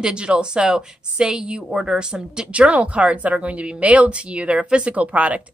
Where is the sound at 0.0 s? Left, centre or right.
Centre.